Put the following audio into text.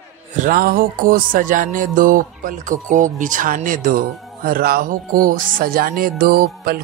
राहों को सजाने दो, पलक को बिछाने दो, राहों को सजाने दो, पलक।